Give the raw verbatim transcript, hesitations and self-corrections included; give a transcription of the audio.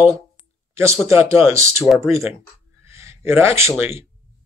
Guess what that does to our breathing? It actually